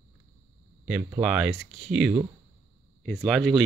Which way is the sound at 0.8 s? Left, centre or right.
Centre.